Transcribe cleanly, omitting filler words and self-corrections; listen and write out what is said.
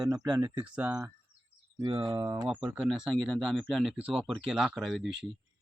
प्लॅनोफिक्सचा वापर करण्यास सांगितल्यानंतर आम्ही प्लॅनोफिक्सचा वापर केला 11व्या दिवशी.